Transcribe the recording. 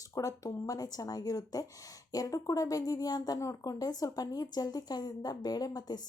ಕೂಡ ತುಂಬಾ ಚೆನ್ನಾಗಿರುತ್ತೆ. ಎರಡು ಕೂಡ ಬೆಂದಿದೆಯಾ ಅಂತ ನೋಡಿಕೊಂಡೆ. ಸ್ವಲ್ಪ ನೀರು ಜಲ್ದಿ ಕಾಯ್ದಿಂದ ಬೇಳೆ ಮತ್ತು.